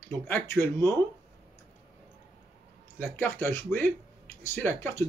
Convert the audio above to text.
Donc actuellement, la carte à jouer, c'est la carte.